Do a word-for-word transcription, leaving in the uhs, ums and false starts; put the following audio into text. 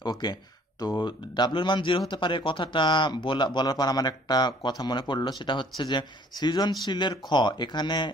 ওকে, তো ডাব্লুর মান জিরো হতে পারে কথাটা বলা বলার পর আমার একটা কথা মনে পড়লো, সেটা হচ্ছে যে সৃজনশীলের খ এখানে।